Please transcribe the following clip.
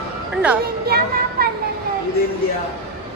ഉണ്ടോ? ഇത് ഇന്ത്യ.